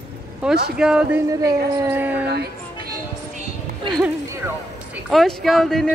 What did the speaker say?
Hoş geldin İrem. Hoş geldin.